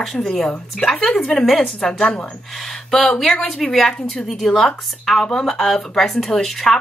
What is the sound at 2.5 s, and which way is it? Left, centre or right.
A woman's voice, centre.